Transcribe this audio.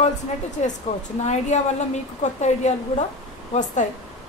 కావాల్సినట్టు చేసుకోవచ్చు. నా ఐడియా వల్ల మీకు కొత్త ఐడియాలు కూడా వస్తాయి.